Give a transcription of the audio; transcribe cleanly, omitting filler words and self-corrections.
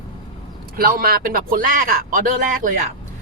เรามาเป็นแบบคนแรกอะออเดอร์แรกเลยอะ